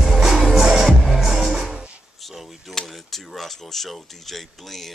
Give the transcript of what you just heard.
So we doing the T. Roscoe Show, DJ Blend.